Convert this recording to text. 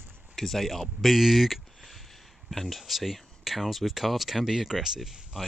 because they are big. And see, cows with calves can be aggressive. I